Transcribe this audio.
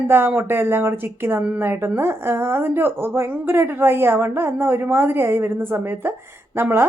എന്താ മുട്ടയെല്ലാം കൂടെ ചിക്കി നന്നായിട്ടൊന്ന് അതിന്റെ ഭയങ്കരമായിട്ട് ഡ്രൈ ആവണ്ട, എന്നാൽ ഒരുമാതിരിയായി വരുന്ന സമയത്ത് നമ്മൾ